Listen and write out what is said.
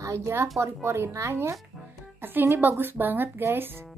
Aja pori-porinanya. Asli ini bagus banget guys.